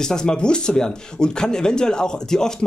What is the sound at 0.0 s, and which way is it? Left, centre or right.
Speech, centre.